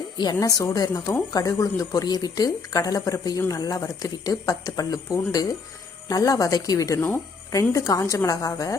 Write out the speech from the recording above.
எண்ணெய் சூடு இருந்ததும் கடுகுளுந்து பொரிய விட்டு கடலைப்பருப்பையும் நல்லா வறுத்து விட்டு 10 பல்லு பூண்டு நல்லா வதக்கி விடணும். 2 காஞ்ச மிளகாவை.